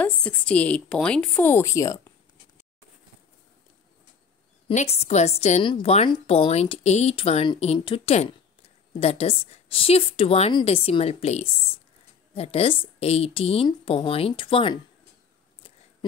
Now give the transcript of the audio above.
68.4 here. Next question, 1.81 into 10. That is, shift one decimal place. That is 18.1.